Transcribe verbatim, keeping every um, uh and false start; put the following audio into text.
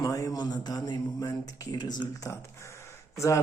Маємо на даний момент такий результат. Зараз.